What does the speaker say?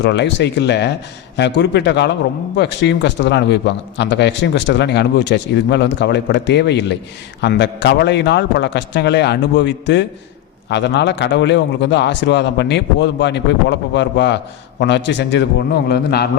Life சைக்கிளில் குறிப்பிட்ட காலம் ரொம்ப எக்ஸ்ட்ரீம் கஷ்டத்தெல்லாம் அனுபவிப்பாங்க. அந்த எக்ஸ்ட்ரீம் கஷ்டத்தெல்லாம் நீங்கள் அனுபவிச்சாச்சு, இதுக்கு மேலே வந்து கவலைப்பட தேவையில்லை. அந்த கவலையினால் பல கஷ்டங்களை அனுபவித்து அதனால் கடவுளே உங்களுக்கு வந்து ஆசீர்வாதம் பண்ணி, போதும்பா நீ போய் பொழப்ப பாருப்பா, உன்னை வச்சு செஞ்சது போகணுன்னு உங்களை வந்து நார்மலாக.